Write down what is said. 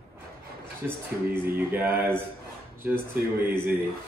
It's just too easy, you guys. Just too easy.